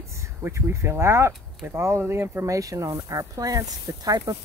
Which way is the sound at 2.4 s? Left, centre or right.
Right.